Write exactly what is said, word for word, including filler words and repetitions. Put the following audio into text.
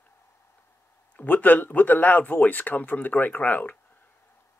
Would the, would the loud voice come from the great crowd?